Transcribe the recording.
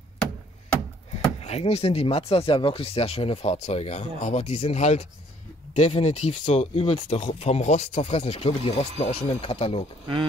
Eigentlich sind die Mazdas ja wirklich sehr schöne Fahrzeuge, ja. Aber die sind halt definitiv so übelst vom Rost zerfressen. Ich glaube, die rosten auch schon im Katalog.